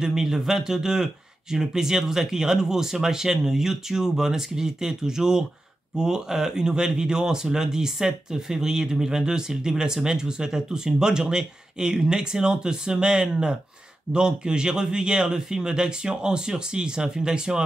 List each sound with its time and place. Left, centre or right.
0.0 s a man's voice: centre